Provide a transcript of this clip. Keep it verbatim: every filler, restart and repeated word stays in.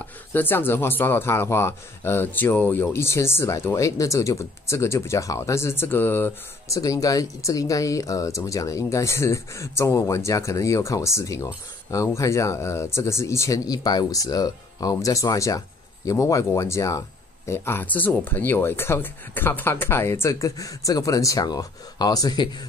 那这样子的话，刷到它的话，呃，就有一千四百多，哎，那这个就不，这个就比较好。但是这个，这个应该，这个应该，呃，怎么讲呢？应该是中文玩家可能也有看我视频哦。嗯，我看一下，呃，这个是一千一百五十二，好，我们再刷一下，有没有外国玩家啊？哎啊，这是我朋友哎，卡卡帕卡哎，这个这个不能抢哦。好，所以。